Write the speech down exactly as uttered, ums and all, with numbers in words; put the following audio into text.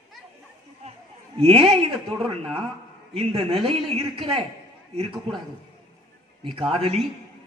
ஏன் இதை தொடருன்னா, இந்த நிலையில இருக்கிற இருக்கக்கூடாது. நீ காதலி.